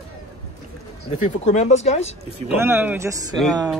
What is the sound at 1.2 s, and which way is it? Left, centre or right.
Speech, left.